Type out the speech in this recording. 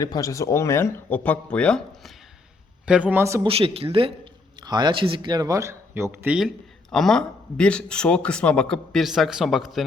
Parçası olmayan opak boya. Performansı bu şekilde. Hala çizikler var. Yok değil. Ama bir sol kısma bakıp bir sağ kısma baktığınız